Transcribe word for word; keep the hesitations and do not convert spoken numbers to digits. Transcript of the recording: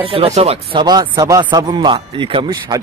Surata bak. Sabah sabah sabunla yıkamış. Hadi.